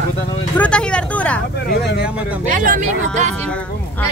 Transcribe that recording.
Frutas y verduras. Sí, vendíamos también. Es lo mismo casi.